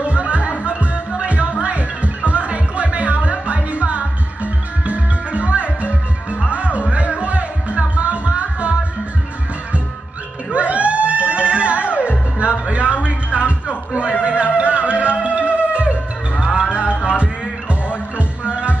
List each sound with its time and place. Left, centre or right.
0.0 s music: right
10.5 s music: right
12.9 s a sound: right
14.2 s music: right